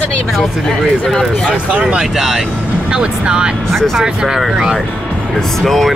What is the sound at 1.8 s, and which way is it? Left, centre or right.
Speech, right.